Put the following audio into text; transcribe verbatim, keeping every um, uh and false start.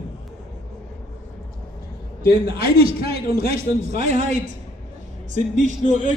Denn Einigkeit und Recht und Freiheit sind nicht nur